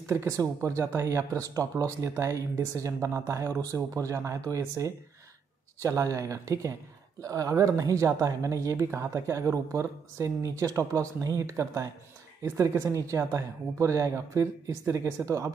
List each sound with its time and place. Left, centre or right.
0.0 s speech: right